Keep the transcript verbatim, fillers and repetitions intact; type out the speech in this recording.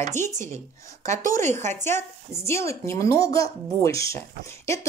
Родителей, которые хотят сделать немного больше. Это